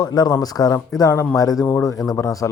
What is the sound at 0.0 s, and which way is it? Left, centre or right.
Speech, left.